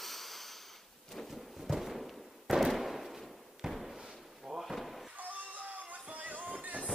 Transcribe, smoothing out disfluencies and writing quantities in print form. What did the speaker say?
What?